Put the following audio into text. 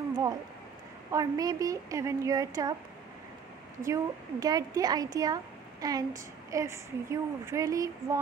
Wall or maybe even your tub. You get the idea, and if you really want.